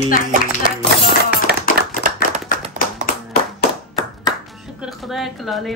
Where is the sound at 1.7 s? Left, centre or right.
Right.